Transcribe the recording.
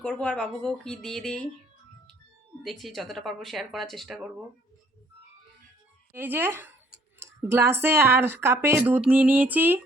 করবো আর বাবুকেও কি দিয়ে দিই, দেখছি যতটা পারবো শেয়ার করার চেষ্টা করব। এই যে গ্লাসে আর কাপে দুধ নিয়ে নিয়েছি।